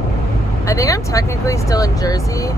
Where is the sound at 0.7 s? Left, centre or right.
Centre.